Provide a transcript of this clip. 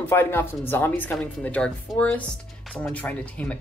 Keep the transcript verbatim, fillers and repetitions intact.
Fighting off some zombies coming from the dark forest, someone trying to tame a